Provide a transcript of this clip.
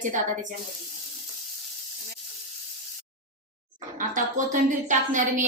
आता त्याच्यामध्ये. आता कोथिंबीर टाकणार मी.